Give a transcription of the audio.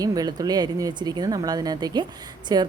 വെളുത്തുള്ളി അരിഞ്ഞു വെച്ചിരിക്കുന്നത് നമ്മളതിനകത്തേക്ക് ചേർത്ത്.